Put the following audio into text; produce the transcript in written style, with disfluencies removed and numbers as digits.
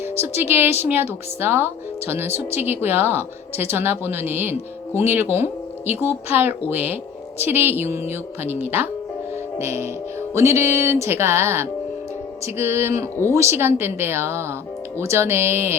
숲지기의 심야 독서, 저는 숲지기고요. 제 전화번호는 010-2985-7266번입니다. 네, 오늘은 제가 지금 오후 시간대인데요. 오전에